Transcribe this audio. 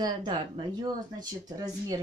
Да, ее, значит, размер.